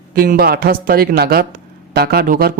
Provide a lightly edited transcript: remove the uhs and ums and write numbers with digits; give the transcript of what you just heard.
কিংবা 28 তারিখ নাগাদ টাকা ঢোকার।